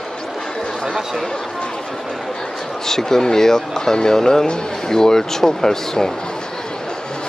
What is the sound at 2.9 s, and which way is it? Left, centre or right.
Speech, centre.